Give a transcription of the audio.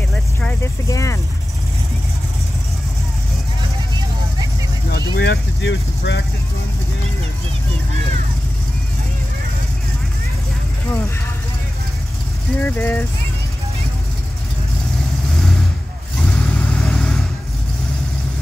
Let's try this again. Now, do we have to do some practice runs again, or is this going to be it? Oh, nervous.